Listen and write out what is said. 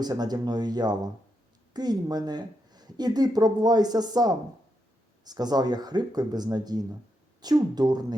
Наді мною Ява. Кинь мене, іди пробивайся сам, сказав я хрипко й безнадійно. Тю, дурний.